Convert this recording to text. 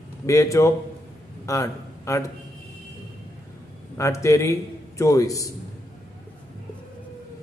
2 ચોક 8, 8 8 તેરી 24.